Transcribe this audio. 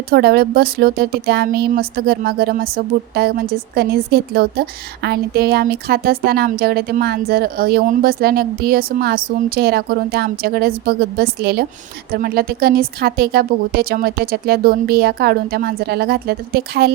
थोडा वेळ बसलो तर तिथे आम्ही मस्त गरमागरम असं भुट्टा म्हणजेच कणीस घेतलं होतं आणि ते आम्ही खात असताना आमच्याकडे ते मांजर येऊन बसलं आणि अगदी असं मासूम चेहरा करून ते आमच्याकडेच बघत बसलेलं. तर म्हटलं ते कणीस खाते का बघू, त्याच्यामुळे त्याच्यातल्या दोन बिया काढून त्या मांजराला घातल्या तर ते खायला.